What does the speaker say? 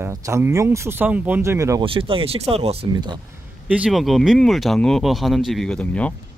장룡수산 본점이라고 식당에 식사하러 왔습니다. 이 집은 그 민물장어 하는 집이거든요.